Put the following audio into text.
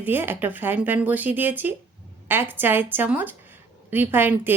দিয়ে একটা frying pan বসিয়ে দিয়েছি। 1 চায়ের চামচ রিফাইন্ড তেল।